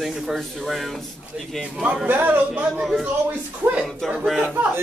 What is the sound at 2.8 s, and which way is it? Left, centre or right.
Speech, centre.